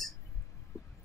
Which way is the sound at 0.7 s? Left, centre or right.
Left.